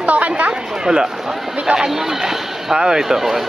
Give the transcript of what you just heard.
Token ka? Wala. May token yan. Ah, may token.